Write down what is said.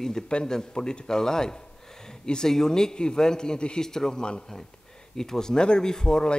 Independent political life is a unique event in the history of mankind. It was never before.